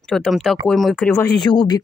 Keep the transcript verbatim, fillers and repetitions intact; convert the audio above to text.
Кто там такой мой кривозюбик?